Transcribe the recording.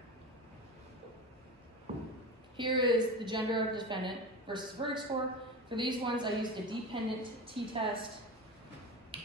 Here is the gender of defendant versus verdict score. For these ones, I used a dependent t-test.